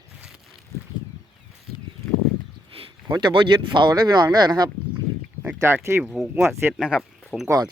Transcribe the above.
ผมจะบ่ยึดเฝ้าเลยพี่น้องได้อนะครับ หลังจากที่ผูกงวดเสร็จนะครับ ผมก็